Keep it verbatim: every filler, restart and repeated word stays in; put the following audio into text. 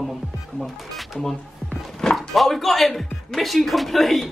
Come on, come on, come on. Well, we've got him! Mission complete!